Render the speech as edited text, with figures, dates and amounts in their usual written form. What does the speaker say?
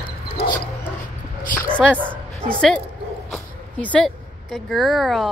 Celeste, you sit. You sit. Good girl.